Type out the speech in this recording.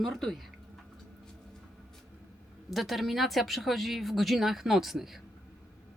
Morduje. Determinacja przychodzi w godzinach nocnych.